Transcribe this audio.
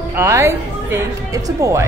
I think it's a boy.